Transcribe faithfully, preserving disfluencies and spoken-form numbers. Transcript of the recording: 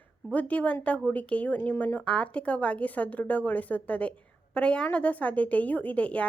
ಬುದ್ಧಿವಂತ ಹೂಡಿಕೆಯು ನಿಮ್ಮನ್ನು ಆರ್ಥಿಕವಾಗಿ ಸದೃಢಗೊಳಿಸುತ್ತದೆ. ಪ್ರಯಾಣದ ಸಾಧ್ಯತೆಯೂ ಇದೆ.